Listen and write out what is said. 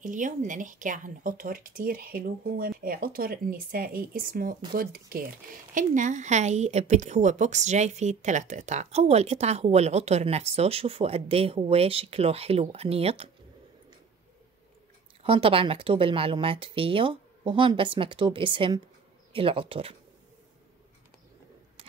اليوم بدنا نحكي عن عطر كتير حلو، هو عطر نسائي اسمه Good Care. عنا هاي هو box جاي فيه ثلاث قطع. أول قطعة هو العطر نفسه، شوفوا قد إيه هو شكله حلو وأنيق. هون طبعا مكتوب المعلومات فيه، وهون بس مكتوب اسم العطر.